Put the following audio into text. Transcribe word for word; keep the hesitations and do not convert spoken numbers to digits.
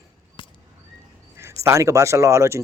స్థానిక భాషల్లో ఆలోచించే.